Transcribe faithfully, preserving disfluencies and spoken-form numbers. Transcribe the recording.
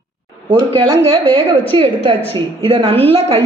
ஒரு கிழங்க வேக வச்சு எடுத்தாச்சு. இதை நல்லா கை.